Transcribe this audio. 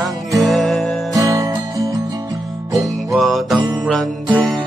月，红花当然配。